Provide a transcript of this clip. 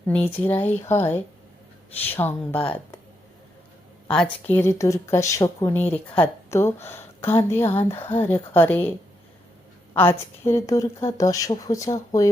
নিজেরাই হয় সংবাদ। আজকের দুর্গা শকুনের খাদ্য কাঁদে আঁধার ঘরে। আজকের দুর্গা দশভুজা হয়ে।